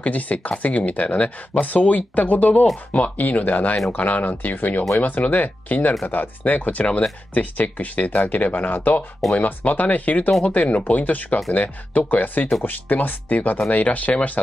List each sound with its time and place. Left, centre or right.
0.0 s speech: left